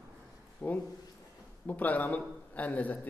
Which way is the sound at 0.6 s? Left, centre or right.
Centre.